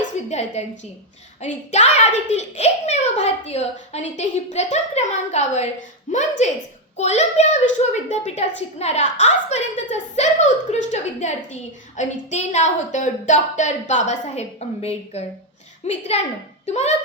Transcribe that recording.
विद्यार्थ्यांची आणि त्या यादीतील एकमेव भारतीय आणि तेही प्रथम क्रमांकावर, म्हणजेच कोलंबिया विश्वविद्यापीठात शिकणारा आजपर्यंतचा सर्व उत्कृष्ट विद्यार्थी आणि ते नाव होतं डॉक्टर बाबासाहेब आंबेडकर. मित्रांनो, तुम्हाला